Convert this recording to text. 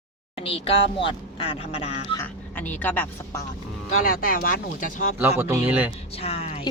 อันนี้ก็โหมดธรรมดาค่ะ อันนี้ก็แบบสปอร์ต ก็แล้วแต่ว่าหนูจะชอบ เรากดตรงนี้เลย ใช่